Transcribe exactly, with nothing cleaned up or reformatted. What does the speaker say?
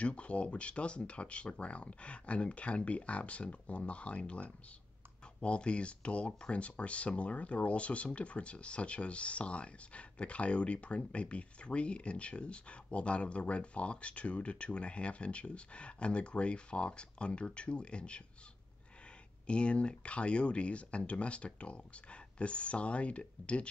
Dewclaw, which doesn't touch the ground, and it can be absent on the hind limbs. While these dog prints are similar, there are also some differences, such as size. The coyote print may be three inches, while that of the red fox two to two and a half inches, and the gray fox under two inches. In coyotes and domestic dogs, the side digits